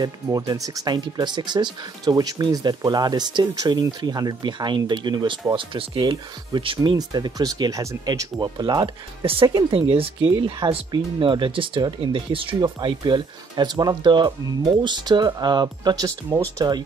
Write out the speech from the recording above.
More than 690 plus sixes, so which means that Pollard is still trailing 300 behind the universe boss Chris Gayle, which means that the Chris Gayle has an edge over Pollard. The second thing is Gayle has been registered in the history of IPL as one of the most, not just most, you